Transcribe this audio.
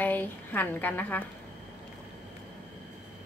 หั่นกันนะคะ